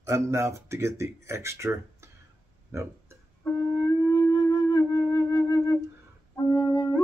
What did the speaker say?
Enough to get the extra note.